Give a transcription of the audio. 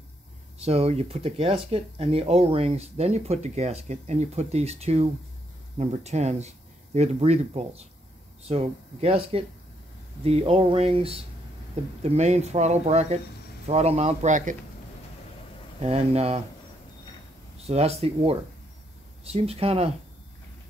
So you put the gasket and the O-rings, then you put the gasket, and you put these two number 10s. They're the breather bolts. So gasket, the O-rings, the main throttle bracket, throttle mount bracket, and so that's the order. Seems kind of